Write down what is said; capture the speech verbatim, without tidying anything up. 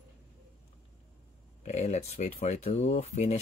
Okay, let's wait for it to finish.